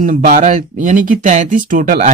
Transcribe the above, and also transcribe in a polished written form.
12 यानी कि 33 टोटल।